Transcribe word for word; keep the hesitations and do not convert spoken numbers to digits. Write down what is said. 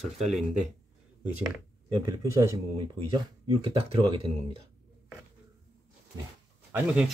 저렇게 잘려 있는데 여기 지금 연필을 표시하신 부분이 보이죠? 이렇게 딱 들어가게 되는 겁니다. 네. 아니면 그냥.